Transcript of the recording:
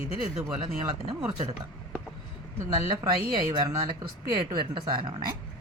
രീതിയിൽ ഇതുപോലെ നീളത്തിന് മുറിച്ചെടുക്കാം. ഇത് നല്ല ഫ്രൈ ആയി വരണം, നല്ല ക്രിസ്പി ആയിട്ട് വരേണ്ട സാധനമാണേ.